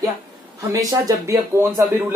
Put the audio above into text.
या हमेशा जब भी आप कौन सा भी रूल।